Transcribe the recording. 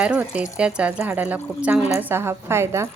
होते, त्याचा झाडाला खूप चांगला असा हा फायदा.